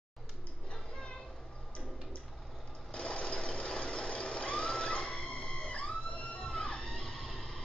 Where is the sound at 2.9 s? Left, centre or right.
Left.